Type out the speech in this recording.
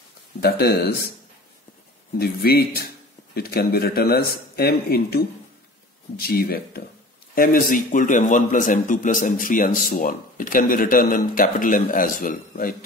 That is, the weight, it can be written as m into g vector. M is equal to m1 plus m2 plus m3 and so on. It can be written in capital M as well, right?